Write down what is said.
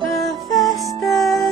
A festa.